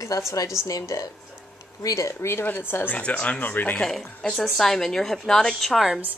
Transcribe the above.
That's what I just named it. Read it. Read what it says. Read it. I'm not reading it. It says, Simon, your hypnotic charms.